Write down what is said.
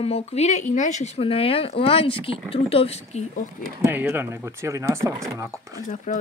Okvire i naišli smo na jedan lanjski trutovski okvir. Ne jedan, nego cijeli nastavak smo nakupili. Zapravo.